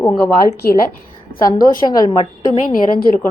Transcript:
உங்கள் வாழ்க்கையில் சந்தோஷங்கள் மட்டுமே நிறைஞ்சிருக்கணும்.